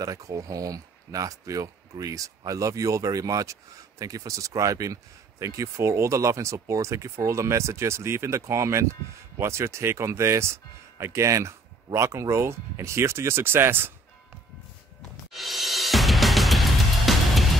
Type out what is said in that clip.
That I call home, Nafplio, Greece. I love you all very much. Thank you for subscribing. Thank you for all the love and support. Thank you for all the messages. Leave in the comment what's your take on this. Again, rock and roll, and here's to your success.